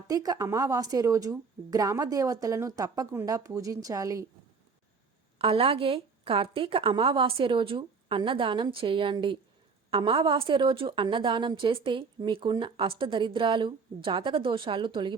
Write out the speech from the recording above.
కార్తీక అమావాస్య రోజు గ్రామ దేవతలను తప్పకుండా పూజించాలి. అలాగే కార్తీక అమావాస్య రోజు అన్నదానం చేయండి. అమావాస్య రోజు అన్నదానం చేస్తే మీకున్న అష్టదరిద్రాలు, జాతక దోషాలు తొలగి.